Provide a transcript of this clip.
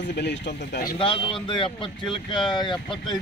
ಬೆಲೆ ಇಷ್ಟು ಅಂತ? ಅಂದಾಜು ಒಂದು 70 ಚೀಲಕ್ಕೆ 75.